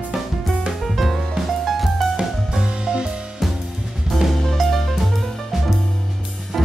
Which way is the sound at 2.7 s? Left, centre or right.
Right.